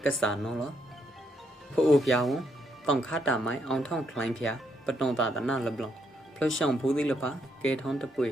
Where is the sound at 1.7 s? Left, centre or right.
Centre.